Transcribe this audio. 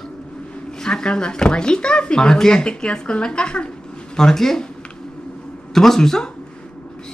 Sacas las toallitas y luego ¿Para qué? Ya te quedas con la caja. ¿Para qué? ¿Tú vas a usar?